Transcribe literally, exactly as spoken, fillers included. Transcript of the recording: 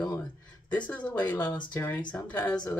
Doing. This is a weight loss journey. Sometimes